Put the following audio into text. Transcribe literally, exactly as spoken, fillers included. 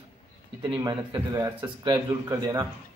इतनी मेहनत करते तो यार सब्सक्राइब जरूर कर देना।